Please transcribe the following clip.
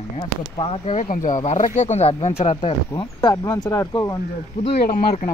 So பார்க்கவே கொஞ்சம் வர்றக்கே கொஞ்சம் அட்வென்ச்சராக தான் இருக்கும். அட்வென்ச்சராக இருக்கும், கொஞ்சம் புது இடமா இருக்கு.